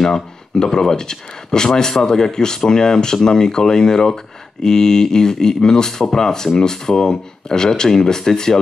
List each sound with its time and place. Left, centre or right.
0.0 s speech: centre